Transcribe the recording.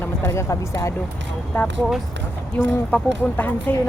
Naman talaga kabisado. Tapos, yung papupuntahan sa'yo.